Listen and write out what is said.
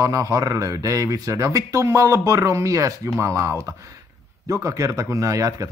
Harley Davidson ja vittu Marlboro mies, jumalauta. Joka kerta kun nämä jätkät